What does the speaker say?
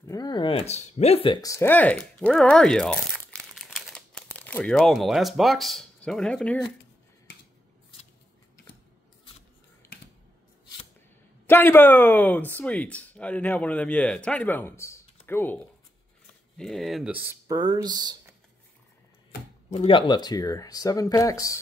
All right. Mythics. Hey, where are y'all? Oh, you're all in the last box? Is that what happened here? Tinybones! Sweet. I didn't have one of them yet. Tinybones. Cool. And the Spurs. What do we got left here? 7 packs?